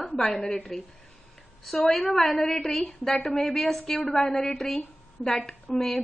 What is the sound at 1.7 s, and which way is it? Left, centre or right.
A woman's voice, centre.